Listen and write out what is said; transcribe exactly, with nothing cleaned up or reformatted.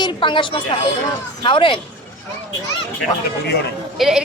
পাঙ্গাস মাছ থাকে হাওরের। এটা।